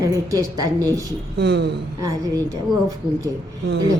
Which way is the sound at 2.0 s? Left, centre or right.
Centre.